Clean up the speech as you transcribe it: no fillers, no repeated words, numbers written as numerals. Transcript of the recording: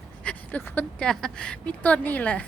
ทุกคนจ้ามีต้นนี่แหละ